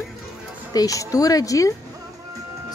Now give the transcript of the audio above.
Textura de